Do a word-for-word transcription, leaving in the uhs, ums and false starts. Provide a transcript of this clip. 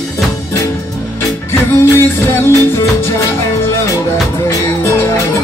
Give me strength through Jah, oh Lord, I pray.